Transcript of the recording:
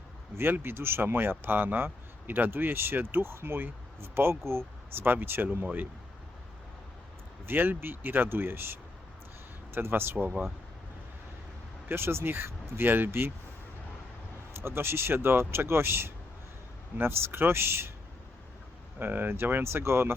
Wielbi dusza moja Pana i raduje się duch mój w Bogu, Zbawicielu moim. Wielbi i raduje się. Te dwa słowa. Pierwsze z nich, wielbi, odnosi się do czegoś na wskroś działającego na